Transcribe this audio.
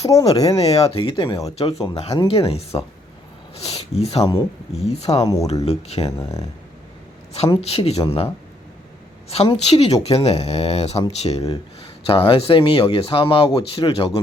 추론을 해내야 되기 때문에 어쩔 수 없는 한계는 있어. 235? 235를 넣기에는 37이 좋나? 37이 좋겠네. 37. 자, 쌤이 여기에 3하고 7을 적으면.